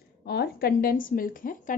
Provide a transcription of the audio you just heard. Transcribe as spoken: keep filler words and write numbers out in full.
और condense milk है।